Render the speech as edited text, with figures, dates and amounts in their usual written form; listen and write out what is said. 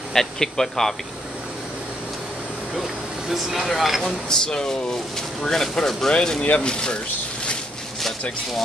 at Kick Butt Coffee. Cool. This is another hot one. So we're gonna put our bread in the oven first. That takes the